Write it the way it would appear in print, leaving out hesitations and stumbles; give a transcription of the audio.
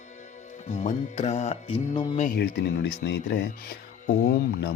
ಮಂತ್ರ ಇನ್ನೊಮ್ಮೆ ಹೇಳ್ತೀನಿ ನೋಡಿ ಸ್ನೇಹಿತರೆ. ಓಂ.